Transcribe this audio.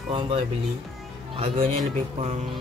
Korang boleh beli. Harganya lebih kurang.